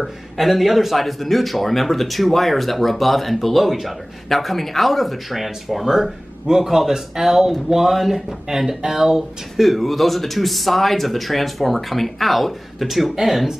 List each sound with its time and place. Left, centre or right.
0.0 s speech: centre
8.5 s speech: centre
9.6 s speech: centre